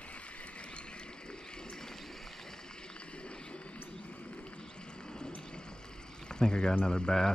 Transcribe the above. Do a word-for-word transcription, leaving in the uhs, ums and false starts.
I think I got another bass.